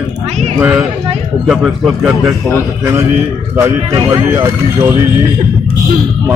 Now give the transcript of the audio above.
इसमें उपजा press club के अध्यक्ष पवन सक्सेना जी, राजेश शर्मा जी, आशीष चौधरी जी।